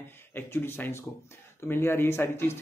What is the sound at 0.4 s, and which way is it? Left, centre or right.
Speech, left.